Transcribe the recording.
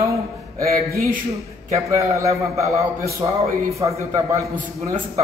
guincho, que é para levantar lá o pessoal e fazer o trabalho com segurança e tal.